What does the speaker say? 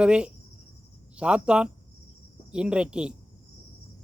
ஆகவே சாத்தான் இன்றைக்கு.